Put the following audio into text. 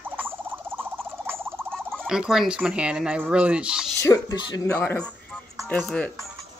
I'm recording this one hand, and I really should not have. Does it?